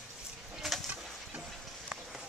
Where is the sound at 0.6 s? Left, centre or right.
Centre.